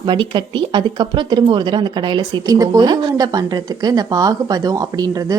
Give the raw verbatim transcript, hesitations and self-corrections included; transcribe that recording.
வடிகட்டி அதுக்கப்புறம் திரும்ப ஒரு தடவை அந்த கடாயில் சேர்த்து இந்த பொரி உருண்டை பண்ணுறதுக்கு இந்த பாகு பதம் அப்படின்றது.